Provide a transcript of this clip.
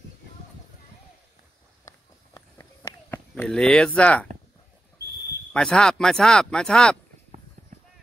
Beleza. Mais rápido, mais rápido, mais rápido.